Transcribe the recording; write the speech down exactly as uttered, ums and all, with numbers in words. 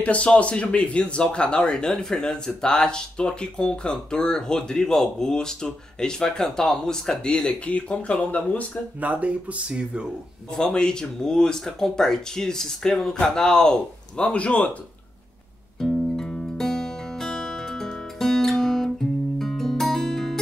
Pessoal, sejam bem-vindos ao canal Hernani Fernandes e Tati. Tô aqui com o cantor Rodrigo Augusto. A gente vai cantar uma música dele aqui. Como que é o nome da música? Nada é Impossível. Vamos aí de música, compartilhe, se inscreva no canal. Vamos junto!